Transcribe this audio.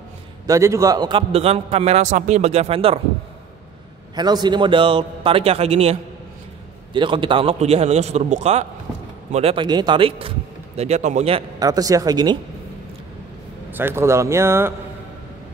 Dan dia juga lengkap dengan kamera samping bagian fender. Handle sini model tarik ya kayak gini ya. Jadi kalau kita unlock tuh dia handle-nya sudah terbuka. Model kayak gini tarik, dan dia tombolnya elektris ya kayak gini. Saya ke dalamnya.